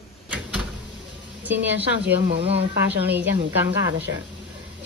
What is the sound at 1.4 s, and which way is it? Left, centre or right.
Speech, centre.